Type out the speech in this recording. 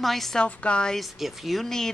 Myself, guys, if you need